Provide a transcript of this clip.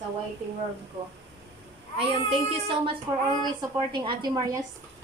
Sa YT World ko. Ayun, thank you so much for always supporting Ate Maria's.